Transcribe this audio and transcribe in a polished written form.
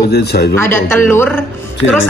Ada telur, terus.